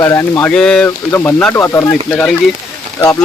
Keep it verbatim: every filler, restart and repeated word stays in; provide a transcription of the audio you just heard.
आणि मागे एकदम भन्नाट वातावरण इथलं, कारण की आपलं.